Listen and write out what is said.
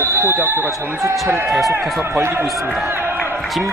목포대학교가 점수차를 계속해서 벌리고 있습니다.